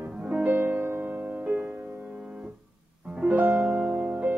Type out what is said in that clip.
(no speech)